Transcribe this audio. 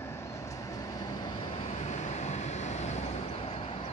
(no speech)